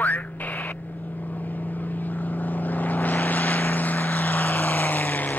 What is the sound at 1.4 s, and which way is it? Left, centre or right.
Vehicle, left.